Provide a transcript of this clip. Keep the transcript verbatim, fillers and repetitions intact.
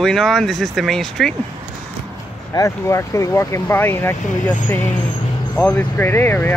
Moving on, this is the main street. As we were actually walking by and actually just seeing all this great area.